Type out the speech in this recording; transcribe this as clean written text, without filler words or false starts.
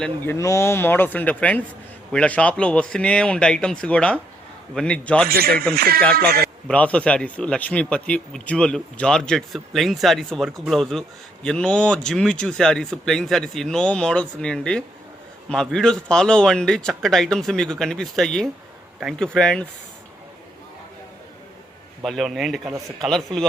ఎన్నో మోడల్స్ ఉంటాయి ఫ్రెండ్స్. వీళ్ళ షాప్లో వస్తూనే ఉంటాయి ఐటమ్స్ కూడా. ఇవన్నీ georgette items, catalogue brasso saris, Lakshmipathi, Ujjwal, georgettes, plain saris, work blouse, ఎన్నో జిమ్మిచూ శారీస్, ప్లెయిన్ శారీస్, ఎన్నో మోడల్స్ ఉన్నాయండి. మా వీడియోస్ ఫాలో అవ్వండి, చక్కటి ఐటమ్స్ మీకు కనిపిస్తాయి. Thank you friends. భలే ఉన్నాయండి కలర్స్, కలర్ఫుల్గా.